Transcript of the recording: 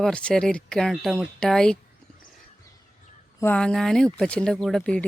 കുറച്ച് നേരം ഇരിക്കുകയാണ് കേട്ടോ. മിഠായി വാങ്ങാൻ ഉപ്പച്ചിന്റെ കൂടെ.